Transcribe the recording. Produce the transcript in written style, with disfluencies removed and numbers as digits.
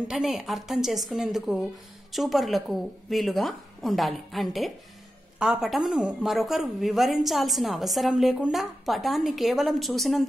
వెంటనే అర్థం చేసుకునేందుకు చూపరులకు వీలుగా ఉండాలి. అంటే ఆ పటమును మరొకరు వివరించాల్సిన అవసరం లేకుండా పటాన్ని కేవలం చూసినంత.